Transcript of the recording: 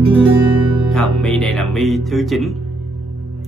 Không, mi này là mi thứ 9.